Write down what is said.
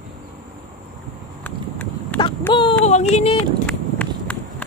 Takbo! Ang init!